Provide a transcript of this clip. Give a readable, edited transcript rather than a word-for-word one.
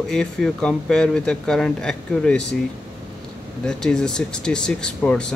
If you compare with the current accuracy, that is 66%.